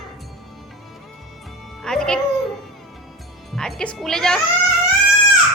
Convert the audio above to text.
আজকে স্কুলে যাওয়া।